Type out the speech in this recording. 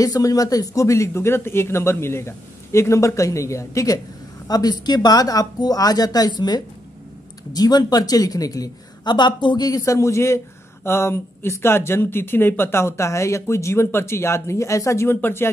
समझ में आता है, इसको भी लिख दोगे ना तो एक नंबर मिलेगा, एक नंबर कहीं नहीं गया, ठीक है। अब इसके बाद आपको आ जाता है इसमें जीवन परिचय लिखने के लिए। अब आपको हो गया कि सर मुझे इसका जन्म तिथि नहीं पता होता है या कोई जीवन परिचय याद नहीं है, ऐसा जीवन परिचय।